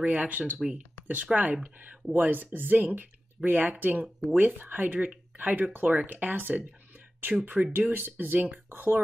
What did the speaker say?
Reactions we described was zinc reacting with hydrochloric acid to produce zinc.